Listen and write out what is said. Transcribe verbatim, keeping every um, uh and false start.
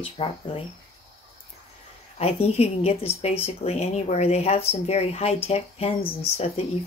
Properly. I think you can get this basically anywhere. They have some very high-tech pens and stuff that you